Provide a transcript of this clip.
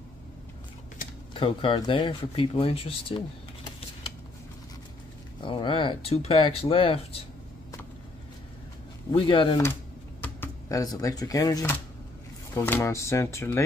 Code card there for people interested. Alright, 2 packs left. We got an, that is Electric Energy, Pokemon Center.